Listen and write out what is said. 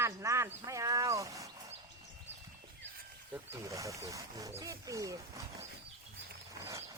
นนั่นไม่เอา จักปีแล้วครับผม 4 ปี